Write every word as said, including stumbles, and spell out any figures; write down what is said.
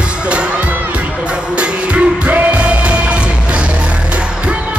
It's the one and only D O double G. Snoop Dogg.